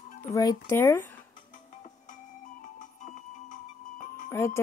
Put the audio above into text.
Right there. Right there.